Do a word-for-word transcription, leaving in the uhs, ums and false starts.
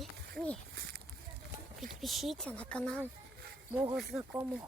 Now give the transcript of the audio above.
Ні. Підпишіться на канал мого знакомого.